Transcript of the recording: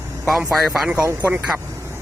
ความใฝ่ฝันของคนขับ